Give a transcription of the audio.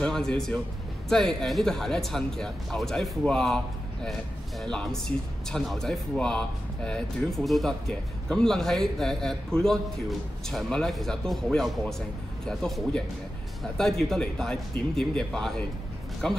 搶眼少少。即係呢對鞋咧襯其實牛仔褲啊，男士襯牛仔褲啊，短褲都得嘅。咁楞喺配多條長襪咧，其實都好有個性，其實都好型嘅。低調得嚟帶點點嘅霸氣。咁。